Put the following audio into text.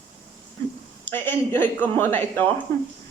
I-enjoy ko muna ito.